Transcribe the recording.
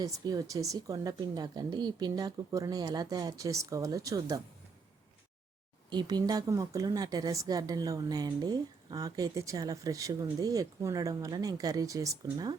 Recipe వచ్చేసి కొండ పిండాకు అండి. ఈ పిండాకు కూరని ఎలా తయారు చేసుకోవాలో చూద్దాం. ఈ పిండాకు మొక్కలు నా టెర్రస్ గార్డెన్లో ఉన్నాయండి. ఆకైతే చాలా ఫ్రెష్గా ఉంది. ఎక్కువ ఉండడం వల్ల నేను కర్రీ చేసుకున్నా.